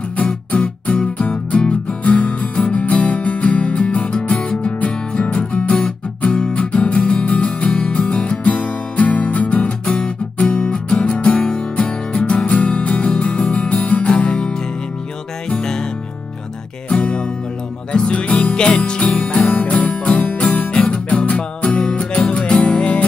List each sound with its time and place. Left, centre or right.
0.3 s music: left
14.2 s music: left
17.9 s music: left
18.5 s jingle bell: left
19.5 s music: left